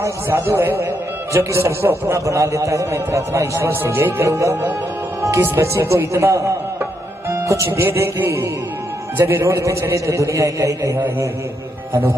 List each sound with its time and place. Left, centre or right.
0.0 s a man's voice: right
5.2 s music: right
5.6 s a man's voice: right
6.8 s music: right
7.4 s a man's voice: right
7.8 s a man's voice: right